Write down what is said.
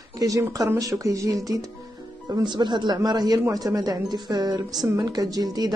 كيجي مقرمش وكيجي لذيذ. بالنسبة لهاد العمارة هي المعتمدة عندي في المسمن، كتجي لذيذة.